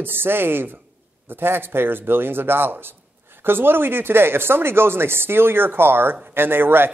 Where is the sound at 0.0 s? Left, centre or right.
Right.